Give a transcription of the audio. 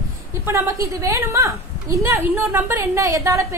இப்போ நமக்கு இது வேணுமா? இன்னொரு நம்பர் என்ன, எதால?